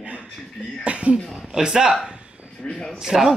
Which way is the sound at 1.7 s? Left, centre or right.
Centre.